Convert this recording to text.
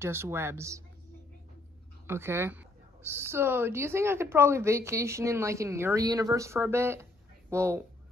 Just webs. Okay. So, do you think I could probably vacation in, like, in your universe for a bit? Well,